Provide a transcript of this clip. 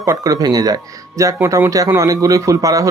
পট করে ভেঙে যায়। যাক, মোটামুটি এখন অনেকগুলোই ফুল পাড়া।